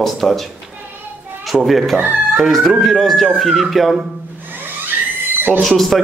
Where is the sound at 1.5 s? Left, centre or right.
Centre.